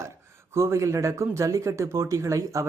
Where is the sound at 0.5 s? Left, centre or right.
Right.